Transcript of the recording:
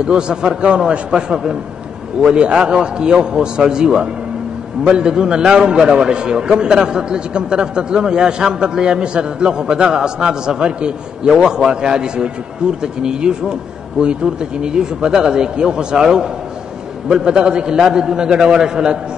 دو سفر کاوه نو شپه شوه پې، ولې هغه وخت کې یو خو سړځي وه، بل د دونه لار هم ګډه وډه شوې وه، کوم طرف ته تله چې کوم طرف ته تله نو یا شام ته تله یا مصر ته تله، خو په دغه اثنا د سفر کې یو وخت واقعه داسې وه چې تور ته چې نږدې شو، کوه تور ته چې نږدې شو، په دغه ځای کې یو خو ساړه، بل په دغه ځای کې لار د دونه ګډه وډه شوله.